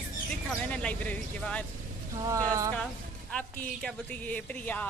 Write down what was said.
देखा मैंने लाइब्रेरी के बाद। हाँ। आपकी क्या बोलती है प्रिया।